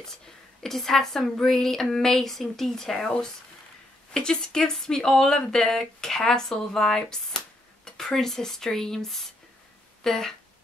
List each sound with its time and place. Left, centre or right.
0.6 s speech: centre
4.1 s speech: left
10.0 s speech: centre